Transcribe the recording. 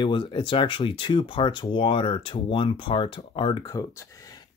It's actually 2 parts water to 1 part Ardcoat.